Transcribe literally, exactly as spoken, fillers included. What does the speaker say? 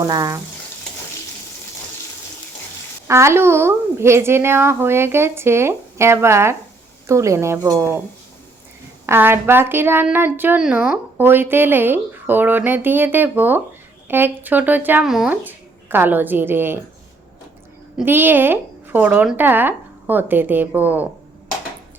না। আলু ভেজে নেওয়া হয়ে গেছে, এবার তুলে নেব। আর বাকি রান্নার জন্য ওই তেলেই ফোড়নে দিয়ে দেব এক ছোট চামচ কালো জিরে, দিয়ে ফোড়নটা হতে দেব।